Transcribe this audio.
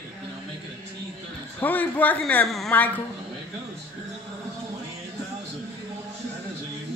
You know, make it a T37. Who he barking at, Michael? Away it goes. 28,000. That is a unique.